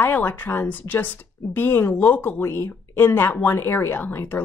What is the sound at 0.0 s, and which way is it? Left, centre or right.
Speech, left.